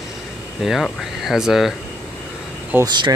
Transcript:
Yep, has a whole strand.